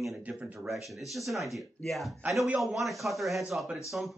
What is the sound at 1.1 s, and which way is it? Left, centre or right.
Speech, centre.